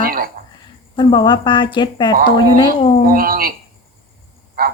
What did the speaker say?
นี่แหละครับ เพิ่นบอกว่าปลา7-8ตัวอยู่ในโอ่ง นี่ครับ